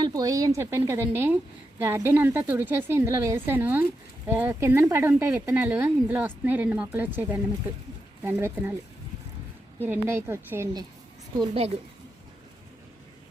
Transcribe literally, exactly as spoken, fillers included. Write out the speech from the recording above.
పోయి అని చెప్పాను కదండి. గార్డెన్ అంతా తుడిచేసి ఇందులో వేసాను. కిందన పడి ఉంటాయి విత్తనాలు, ఇందులో వస్తున్నాయి. రెండు మొక్కలు వచ్చాయి బెండ మొక్కలు, బెండ విత్తనాలు. ఈ రెండు అయితే వచ్చాయండి. School bag.